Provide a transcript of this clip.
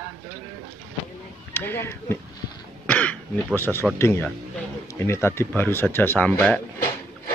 Ini proses loading ya. Ini tadi baru saja sampai.